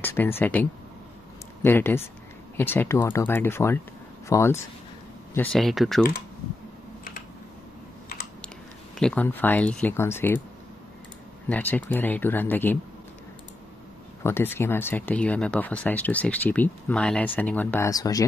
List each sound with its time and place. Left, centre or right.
0.0 s a sound: centre
0.4 s speech: centre
8.9 s speech: centre
11.4 s speech: centre
14.2 s speech: centre